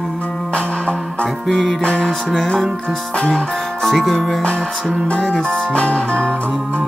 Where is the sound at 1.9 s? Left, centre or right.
Left.